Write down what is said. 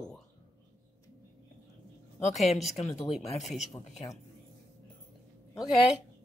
Okay, I'm just gonna delete my Facebook account. Okay.